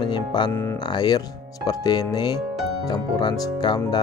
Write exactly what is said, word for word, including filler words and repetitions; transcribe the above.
Menyimpan air seperti ini, campuran sekam dan.